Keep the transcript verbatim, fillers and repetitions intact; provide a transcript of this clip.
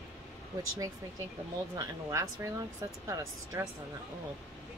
Which makes me think the mold's not gonna last very long, 'cause that's a lot of stress on that little.